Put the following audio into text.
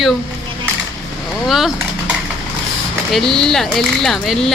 ഓ, എല്ലാം എല്ലാം എല്ലാം.